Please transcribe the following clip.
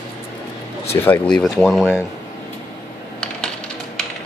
See if I can leave with one win.